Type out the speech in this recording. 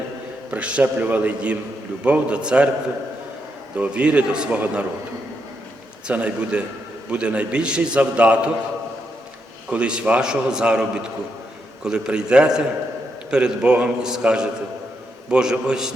Прищеплювали їм любов до церкви, до віри, до свого народу. Це буде найбільший завдаток колись вашого заробітку, коли прийдете перед Богом і скажете: Боже, ось.